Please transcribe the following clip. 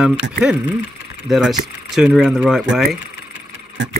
Pin that I turned around the right way.